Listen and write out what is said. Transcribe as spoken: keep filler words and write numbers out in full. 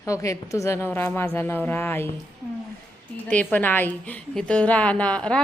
Okay, तुझा नवरा, माझा नवरा, आई, ते पण आई. इथं राणा.